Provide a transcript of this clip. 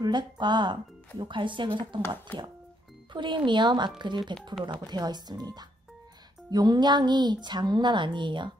블랙과 요 갈색을 샀던 것 같아요. 프리미엄 아크릴 100%라고 되어 있습니다. 용량이 장난 아니에요.